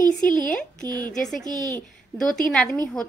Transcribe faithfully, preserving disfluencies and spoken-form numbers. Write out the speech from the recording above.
इसीलिए कि जैसे कि दो तीन आदमी होते।